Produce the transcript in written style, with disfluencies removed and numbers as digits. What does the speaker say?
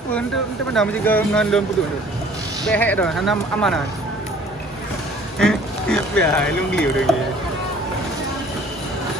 Untuk mana mesti ngon lôn peuduek tu. Bèk hék dah, hana aman dah. Biar lôn geli udah ni.